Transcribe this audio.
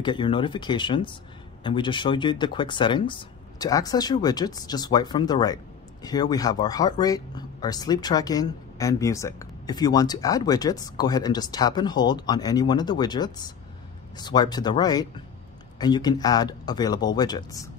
Get your notifications, and we just showed you the quick settings. To access your widgets, just swipe from the right. Here we have our heart rate, our sleep tracking, and music. If you want to add widgets, go ahead and just tap and hold on any one of the widgets, swipe to the right, and you can add available widgets.